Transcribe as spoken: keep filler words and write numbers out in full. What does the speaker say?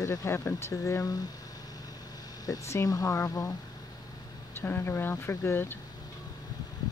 That have happened to them that seem horrible. Turn it around for good.